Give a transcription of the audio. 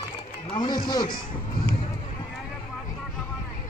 Ramani 6।